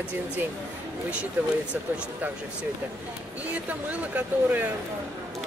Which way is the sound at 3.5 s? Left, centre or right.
Right.